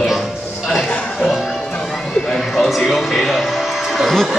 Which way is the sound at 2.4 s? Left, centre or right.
Centre.